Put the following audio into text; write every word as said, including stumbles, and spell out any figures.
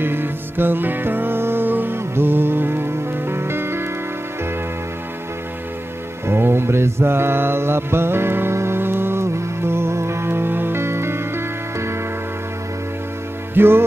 Cantando, hombres alabando. Dios.